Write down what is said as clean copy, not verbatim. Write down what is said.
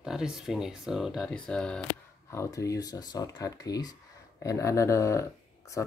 That is finished. So that is how to use a shortcut keys. And another.